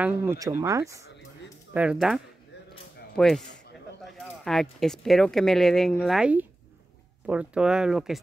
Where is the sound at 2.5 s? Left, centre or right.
Left.